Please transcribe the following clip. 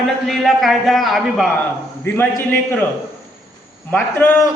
लिहिला कायदा, आम्ही भीमाची लेकरं. मात्र.